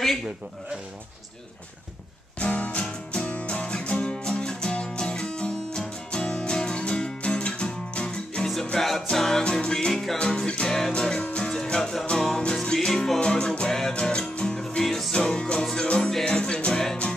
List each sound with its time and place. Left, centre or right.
2.4 s music: left
8.7 s music: centre
9.4 s music: centre
15.2 s music: centre